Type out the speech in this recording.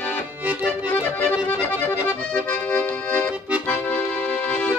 (no speech)